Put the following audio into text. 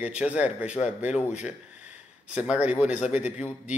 Che ci serve, cioè veloce. Se magari voi ne sapete più di